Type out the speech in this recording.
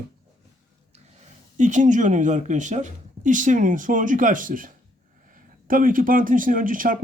İkinci örneğimiz arkadaşlar. İşleminin sonucu kaçtır? Tabii ki parantezin içinde önce çarpma.